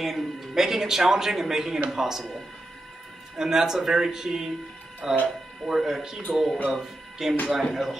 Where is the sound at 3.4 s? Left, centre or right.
Centre.